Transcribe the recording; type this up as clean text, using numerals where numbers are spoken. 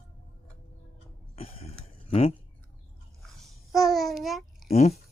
হুম। হুম।